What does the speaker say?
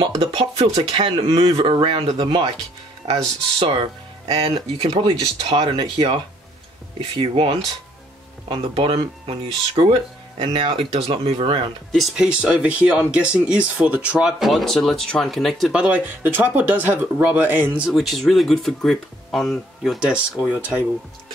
The pop filter can move around the mic as so, and you can probably just tighten it here if you want on the bottom when you screw it, and now it does not move around. This piece over here, I'm guessing, is for the tripod, so let's try and connect it. By the way, the tripod does have rubber ends, which is really good for grip on your desk or your table.